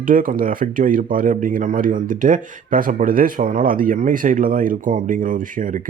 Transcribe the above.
கொஞ்சம் எஃபெக்டிவாக இருப்பார் அப்படிங்கிற மாதிரி வந்துட்டு பேசப்படுது. ஸோ அதனால் அது எம்ஐ சைடில் தான் இருக்கும் அப்படிங்கிற ஒரு விஷயம் இருக்குது.